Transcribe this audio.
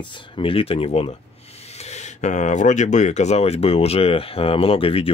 Мелита Нивона. Вроде бы, казалось бы, уже много видео.